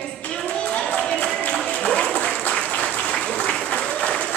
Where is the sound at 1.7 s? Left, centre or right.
Left.